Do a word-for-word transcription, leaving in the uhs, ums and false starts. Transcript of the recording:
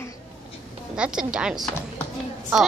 That's a dinosaur. Oh.